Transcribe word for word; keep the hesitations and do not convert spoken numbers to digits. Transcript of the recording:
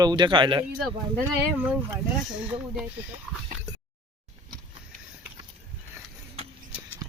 उद्या खायला. इथं भांडारा आहे, मग भांडारा खाऊन जाऊ उद्या तिथं.